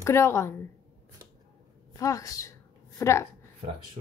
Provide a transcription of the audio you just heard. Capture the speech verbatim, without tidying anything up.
Krogan. Fax. Fra Fraxure.